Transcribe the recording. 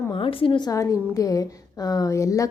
ಮಾಡಿಸಿನೂ ಸಹ ನಿಮಗೆ ಎಲ್ಲ.